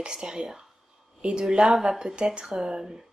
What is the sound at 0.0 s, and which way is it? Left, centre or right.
Speech, centre.